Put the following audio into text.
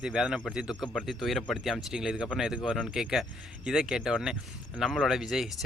வேதனைப்படுத்தி துக்கப்படுத்தி துயரப்படுத்தி அமிச்சிட்டிங்களே, இதுக்கப்புறம் எதுக்கு வரணும்னு கேட்க, இதை கேட்ட உடனே நம்மளோட விஜய்.